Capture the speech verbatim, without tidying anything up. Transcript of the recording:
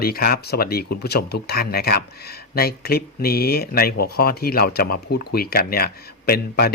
ดีครับ สวัสดีคุณผู้ชมทุกท่านนะครับ ในคลิปนี้ในหัวข้อที่เราจะมาพูดคุยกันเนี่ยเป็นประ